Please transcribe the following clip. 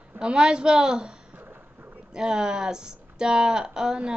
I might as well start. Oh no.